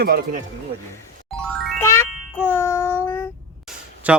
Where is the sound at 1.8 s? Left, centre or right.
Centre.